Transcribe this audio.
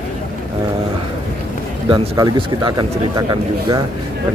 Dan sekaligus kita akan ceritakan juga.